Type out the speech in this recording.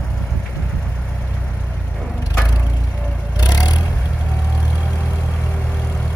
(no speech)